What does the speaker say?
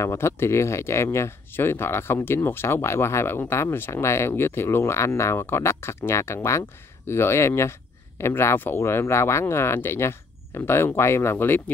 Mà thích thì liên hệ cho em nha. Số điện thoại là 0916732748. Sẵn đây em giới thiệu luôn là anh nào mà có đất hoặc nhà cần bán gửi em nha. Em rao phụ rồi em rao bán anh chị nha. Em tới em quay em làm clip.